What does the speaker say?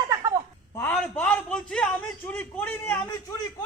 দেখাবো। বারবার বলছি আমি চুরি করিনি, আমি চুরি।